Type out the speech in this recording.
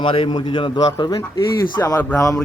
আমার এই মুরগির জন্য দোয়া করবেন। এই হচ্ছে আমার ব্রাহ্মা মুরগি।